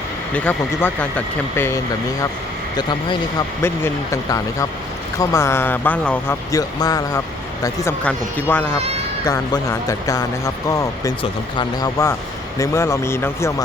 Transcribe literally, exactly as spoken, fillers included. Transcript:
นี่ครับผมคิดว่าการจัดแคมเปญแบบนี้ครับจะทำให้นี่ครับเม็ดเงินต่างๆนะครับเข้ามาบ้านเราครับเยอะมากนะครับ แต่ที่สำคัญผมคิดว่านะครับการบริหารจัดการนะครับก็เป็นส่วนสำคัญนะครับว่าในเมื่อเรามีนักท่องเที่ยวมา